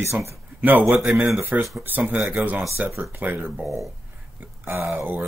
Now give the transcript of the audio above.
Something. No, what they meant in the first, something that goes on a separate plate or bowl, or